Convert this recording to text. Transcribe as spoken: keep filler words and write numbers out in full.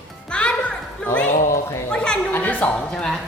มาดูหนูไม่ โอเค โอเคดู อันที่สองใช่ไหม